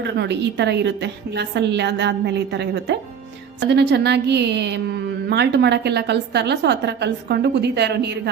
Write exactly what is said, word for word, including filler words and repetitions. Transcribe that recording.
ನೋಡಿ, ಈ ಥರ ಇರುತ್ತೆ ಗ್ಲಾಸಲ್ಲಿ. ಅದಾದಮೇಲೆ ಈ ಥರ ಇರುತ್ತೆ. ಅದನ್ನು ಚೆನ್ನಾಗಿ ಮಾಲ್ಟ್ ಮಾಡೋಕ್ಕೆಲ್ಲ ಕಲಿಸ್ತಾರಲ್ಲ, ಸೊ ಆ ಥರ ಕಲಿಸ್ಕೊಂಡು ಕುದೀತಾ ಇರೋ ನೀರಿಗೆ.